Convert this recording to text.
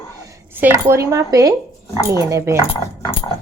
সেই পরিমাপে নিয়ে নেবেন।